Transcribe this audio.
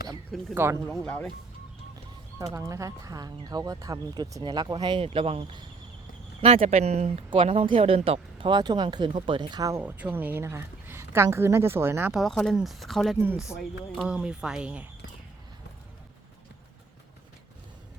ลำขึ้นขึ้น ก่อน ลงลงแล้วเลย ระวังนะคะ ทางเขาก็ทำจุดสัญลักษณ์ไว้ให้ระวัง น่าจะเป็นกลัวนักท่องเที่ยวเดินตก เพราะว่าช่วงกลางคืนเขาเปิดให้เข้าช่วงนี้นะคะ กลางคืนน่าจะสวยนะ เพราะว่าเขาเล่น มีไฟด้วย เออมีไฟไง